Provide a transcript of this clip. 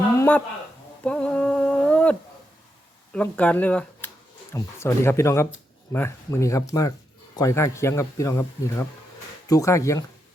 มับ ปอด ลังการเลยวะ สวัสดีครับพี่น้องครับมามื้อนี้ครับมาก้อยข้าเคียงครับพี่น้องครับนี่นะครับ จูข้าเคียง